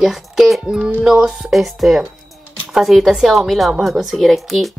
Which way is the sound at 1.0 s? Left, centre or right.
Centre.